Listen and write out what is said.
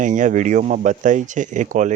અહીંયા વિડીયોમાં બતાવી છે એ ક્વોલિટી.